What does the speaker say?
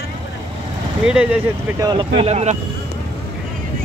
Video చేసి ఎత్తి పెట్టేవాళ్ళు వీళ్ళందరూ.